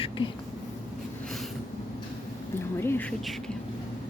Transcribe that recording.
Горішечки.